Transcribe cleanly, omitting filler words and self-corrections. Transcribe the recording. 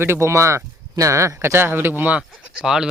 வீட்டுக்கு போமா? என்ன கச்சா, வீட்டுக்கு போமா? பால்.